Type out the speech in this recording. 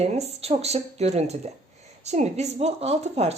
Çok şık görüntüde. Şimdi biz bu 6 parça